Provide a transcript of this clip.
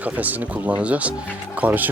Kafesini kullanacağız. Karışık.